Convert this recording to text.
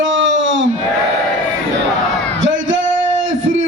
Ram, Jai Jai Shri.